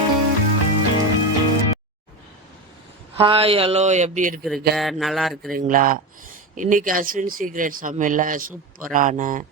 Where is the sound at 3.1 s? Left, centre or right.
Right.